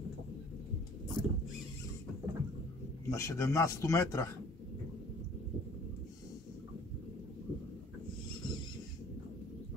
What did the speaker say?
Na 17 metrach.